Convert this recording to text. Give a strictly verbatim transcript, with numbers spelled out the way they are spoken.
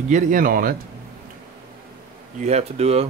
Get in on it, you have to do a